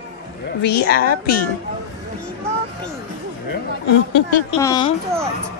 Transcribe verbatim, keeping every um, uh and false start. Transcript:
V I P. Yeah. Mm-hmm.